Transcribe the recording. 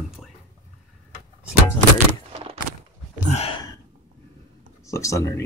Slips underneath. Slips underneath.